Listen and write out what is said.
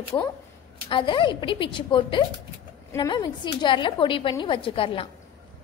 இருக்கும். அதை இப்படி பிச்சு போட்டு நம்ம மிக்சி ஜாரில் பொடி பண்ணி வச்சுக்கரலாம்.